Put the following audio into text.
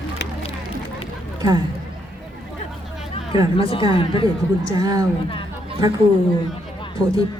ค่ะ กราบนมัสการพระเดชพระคุณเจ้า พระครูโพธิ